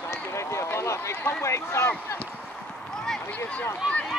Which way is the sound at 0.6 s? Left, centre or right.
Left.